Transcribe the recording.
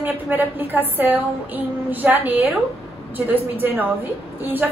Minha primeira aplicação em janeiro de 2019 e já